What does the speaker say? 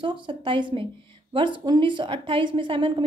1927 में। वर्ष 1928 में साइमन।